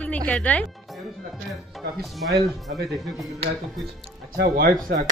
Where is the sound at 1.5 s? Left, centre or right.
Centre.